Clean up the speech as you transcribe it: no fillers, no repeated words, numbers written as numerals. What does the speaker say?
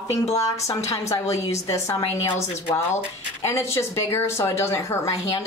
Block. Sometimes I will use this on my nails as well, and it's just bigger so it doesn't hurt my hand.